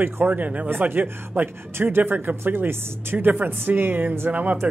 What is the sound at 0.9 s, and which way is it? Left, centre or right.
Speech, right.